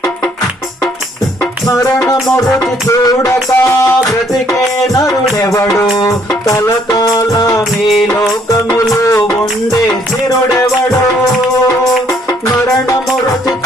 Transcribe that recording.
మరణము రుచి చూడక బ్రతికే నరుడెవడు? కలకాలమీ లోకములో ఉండే స్థిరుడెవడు? మరణము రుచి.